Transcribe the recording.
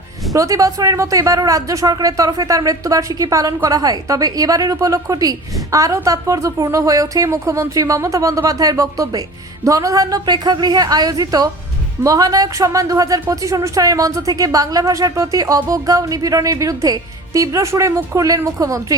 প্রতি বছরের মতো এবারও রাজ্য সরকারের তরফে তার মৃত্যুবার্ষিকী পালন করা হয়। তবে এবারের উপলক্ষটি আরও তাৎপর্যপূর্ণ হয়ে ওঠে মুখ্যমন্ত্রী মমতা বন্দ্যোপাধ্যায়ের বক্তব্যে। ধনধান্য প্রেক্ষাগৃহে আয়োজিত মহানায়ক সম্মান 2025 অনুষ্ঠানের মঞ্চ থেকে বাংলা ভাষার প্রতি অবজ্ঞা ও নিপীড়নের বিরুদ্ধে তীব্র সুরে মুখ খুললেন মুখ্যমন্ত্রী।